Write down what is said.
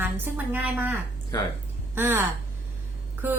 ซึ่งมันง่ายมาก ใช่ คือ